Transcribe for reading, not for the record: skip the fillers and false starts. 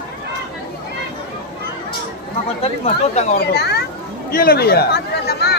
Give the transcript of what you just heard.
கீழே.